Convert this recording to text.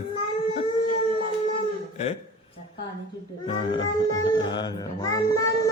ഏ? ചക്ക.